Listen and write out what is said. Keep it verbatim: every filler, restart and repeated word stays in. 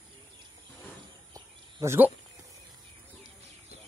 Let's go.